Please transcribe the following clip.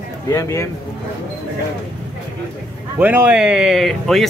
Bien, bien. Bueno, hoy